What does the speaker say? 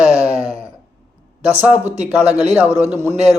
தசாபுத்தி காலங்களில் அவர் வந்து முன்னேறுவார்.